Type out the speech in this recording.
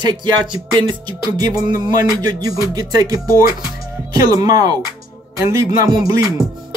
Take you out your business. You can give them the money or you gonna get taken for it. Kill them all and leave not one bleeding.